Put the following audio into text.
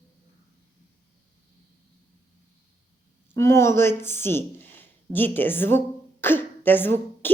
Молодці! Діти, звук К та звук К.